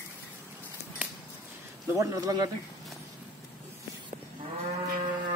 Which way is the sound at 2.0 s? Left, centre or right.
Right.